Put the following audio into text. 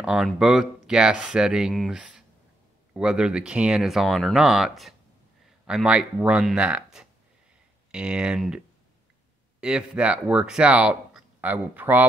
On both gas settings, whether the can is on or not, I might run that. And if that works out, I will